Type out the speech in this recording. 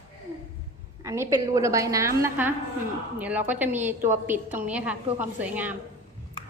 อันนี้เป็นรูระบายน้ำนะคะเดี๋ยวเราก็จะมีตัวปิดตรงนี้ค่ะ เพื่อความสวยงาม